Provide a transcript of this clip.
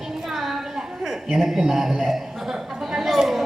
இன்னும் ஆகல. எனக்கு நான் ஆகல. அப்ப கண்ணு.